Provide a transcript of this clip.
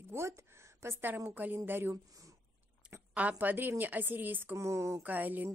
Год по старому календарю, а по древнеассирийскому календарю.